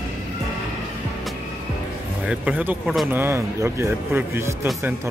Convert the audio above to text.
애플 headquarter는 여기 애플 visitor center.